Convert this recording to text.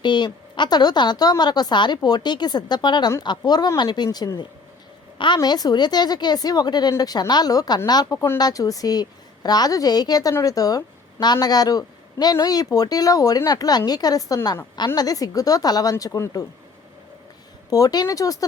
అతడు తనతో మరొకసారి పోటీకి సిద్ధపడడం అపూర్వం అనిపించింది. ఆమె సూర్యతేజకేసి 1-2 క్షణాలు కన్నార్పకుండా చూసి రాజు జయకేతనుడితో, నాన్నగారు, నేను ఈ పోటీలో ఓడినట్లు అంగీకరిస్తున్నాను అన్నది సిగ్గుతో తల వంచుకుంటూ. పోటీని చూస్తున్న.